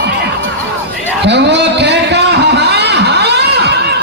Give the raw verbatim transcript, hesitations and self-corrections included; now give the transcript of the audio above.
కెవ్వు కేక, హా, హా.